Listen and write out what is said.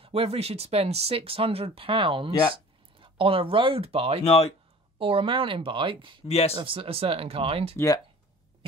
Whether he should spend £600 on a road bike. No. Or a mountain bike. Yes. Of a certain kind. Yeah.